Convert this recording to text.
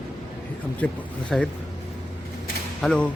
हे आमचे साहेब, हॅलो.